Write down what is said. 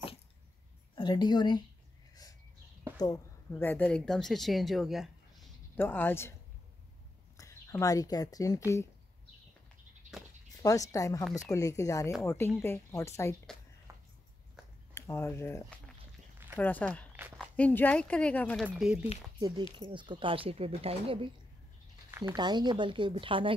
Ready हो रहे हैं। तो वेदर एकदम से चेंज हो गया। तो आज हमारी कैथरीन की फर्स्ट टाइम हम उसको लेके जा रहे हैं आउटिंग पे, आउटसाइड, और थोड़ा सा एंजॉय करेगा हमारा बेबी। ये देखिए उसको कार सीट पे बिठाएंगे, अभी लिटाएंगे, बल्कि बिठाना।